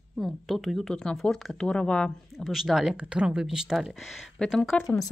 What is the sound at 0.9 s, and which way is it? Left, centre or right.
Speech, centre.